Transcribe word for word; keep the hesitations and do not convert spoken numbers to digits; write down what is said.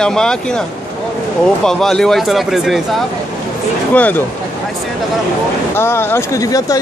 A máquina. Opa, valeu aí pela presença. Quando? Mais cedo, agora há pouco. Ah, acho que eu devia estar.